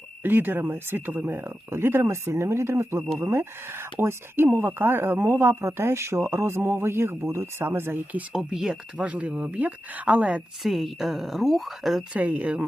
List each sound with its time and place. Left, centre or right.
0.2 s speech: right
1.3 s speech: right
8.3 s speech: centre
9.0 s speech: right
10.6 s speech: centre
12.1 s speech: right